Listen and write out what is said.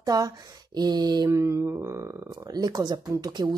E le cose appunto che uso.